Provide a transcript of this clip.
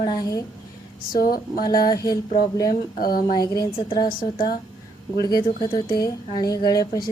आहे. सो मला health problem, मायग्रेनचा त्रास होता, गुडघे दुखत होते आणि गळ्यापाशी.